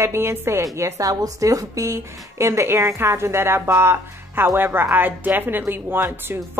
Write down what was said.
That being said, yes, I will still be in the Erin Condren that I bought. However, I definitely want to